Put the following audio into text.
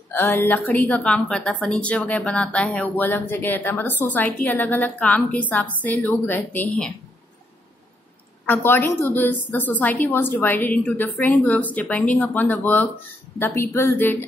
लकड़ी का काम करता है, फर्नीचर वगैरह बनाता है, वो अलग जगह रहता है। मतलब सोसाइटी अलग अलग काम के हिसाब से लोग रहते हैं। According to this, the society was divided into different groups depending upon the work the people did.